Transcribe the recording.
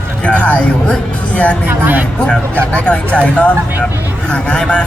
คือถ่ายอยู่เอ้ยเพลียเหนื่อยๆปุ๊บ ครับ อยากได้กำลังใจก็ ครับ หาง่ายมาก。